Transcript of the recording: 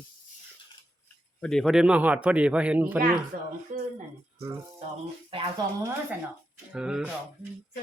พอดีพอเด่นมาฮอดพอดีพอเห็นเพิ่น ย่างสองคืนนั่น สองไปเอาสองมื้อซะเนาะ สองคืน